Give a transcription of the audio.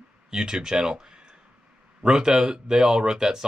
YouTube channel. They all wrote that song.